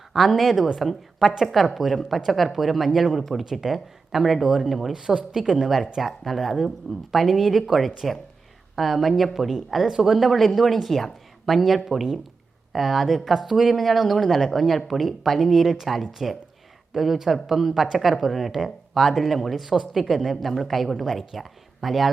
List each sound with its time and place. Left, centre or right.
0.1 s a woman's voice: centre
4.6 s a woman's voice: centre
4.9 s speech: centre
5.6 s a woman's voice: centre
9.3 s speech: centre
10.4 s a woman's voice: centre
12.7 s a woman's voice: centre
13.7 s a woman's voice: centre